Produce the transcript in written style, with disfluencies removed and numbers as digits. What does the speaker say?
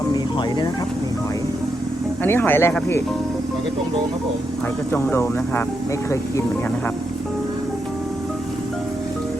มีหอยด้วยนะครับ มีหอย อันนี้หอยอะไรครับพี่ หอยกระจงโดมครับผม หอยกระจงโดมนะครับ ไม่เคยกินเหมือนกันนะครับ